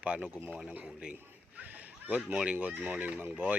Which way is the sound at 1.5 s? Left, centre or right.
Right.